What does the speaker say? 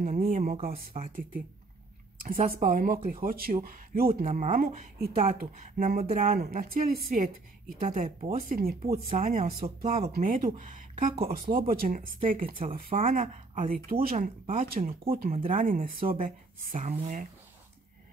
Nije mogao shvatiti. Zaspao je mokrih očiju, ljut na mamu i tatu, na Modranu, na cijeli svijet i tada je posljednji put sanjao svog plavog Medu kako oslobođen stege celofana, ali i tužan, bačen u kut Modranine sobe samuje.